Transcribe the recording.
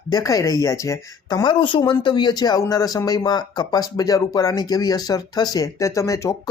દેખાઈ રહ્યા છે. તમારું શું મંતવ્ય છે? આવનારા સમયમાં કપાસ બજાર ઉપર આની કેવી અસર થશે તે તમે ચોક્કસ.